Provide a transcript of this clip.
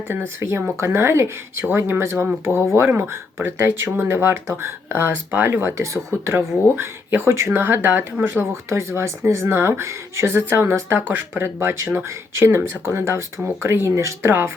На своєму каналі. Сьогодні ми з вами поговоримо про те, чому не варто спалювати суху траву. Я хочу нагадати, можливо, хтось з вас не знав, що за це у нас також передбачено чинним законодавством України штраф.